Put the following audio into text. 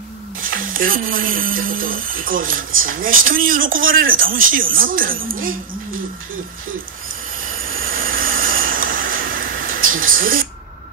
喜ばれるってことイコールなんでしょうね。人に喜ばれりゃ楽しいようになってるの。ね。うんうんうん。本当そうです。